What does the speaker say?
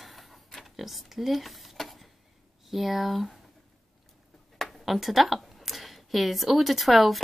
Just lift here onto that. Here's all the 12